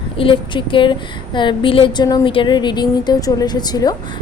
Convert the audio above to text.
ইলেকট্রিকের বিলের জন্য মিটারের রিডিং নিতেও চলে এসেছিলো।